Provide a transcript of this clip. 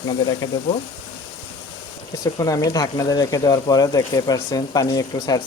ঢাকনা দিয়ে রেখে দেবো। কিছুক্ষণ আমি ঢাকনা দিয়ে রেখে দেওয়ার পরে দেখতে পাচ্ছেন পানি একটু ছাড়ছে।